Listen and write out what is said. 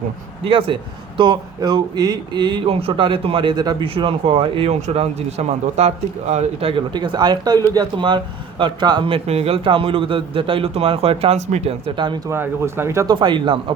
ঠিক আছে? তো এই অংশটারে তোমার এই যেটা বিসরণ হয়, এই অংশটা জিনিসটা মানতে তার ঠিক এটা গেল, ঠিক আছে? আরেকটা হইলো গিয়া তোমার ম্যাথমেটিক্যাল টার্ম হইলো যেটা হইলো তোমার হয় ট্রান্সমিটেন্স, যেটা আমি তোমার আগে কইছিলাম, এটা তো পাইলাম।